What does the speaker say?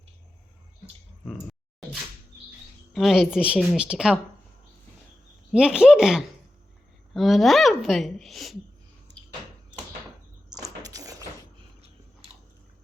এই যে সেই মিষ্টি খাও। ইয়া কি না আমার ভাই।